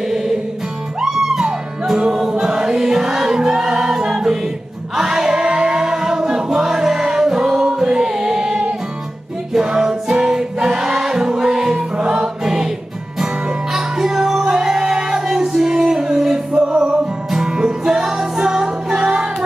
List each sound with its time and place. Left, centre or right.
0.1 s music: centre
4.9 s choir: centre
9.7 s music: centre
13.7 s music: centre